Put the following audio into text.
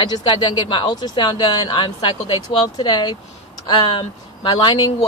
I just got done getting my ultrasound done. I'm cycle day 12 today. My lining